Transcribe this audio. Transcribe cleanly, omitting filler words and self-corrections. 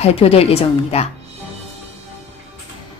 발표될 예정입니다.